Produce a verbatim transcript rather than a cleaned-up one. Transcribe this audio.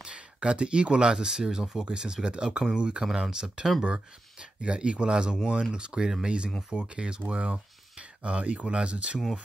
Got the Equalizer series on four K since we got the upcoming movie coming out in September. You got Equalizer one, looks great, amazing on four K as well. Uh, Equalizer two on